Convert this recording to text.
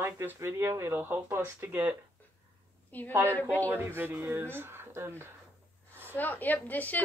Like this video, it'll help us to get higher even better quality videos. And so, yep, this is.